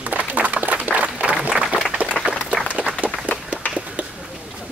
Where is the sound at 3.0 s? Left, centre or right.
Right.